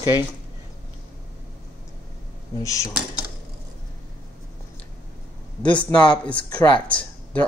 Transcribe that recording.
Okay, I'm going to show you. This knob is cracked. There